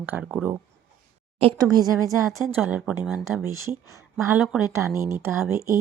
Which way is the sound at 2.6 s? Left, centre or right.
Centre.